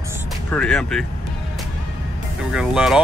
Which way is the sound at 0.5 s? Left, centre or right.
Centre.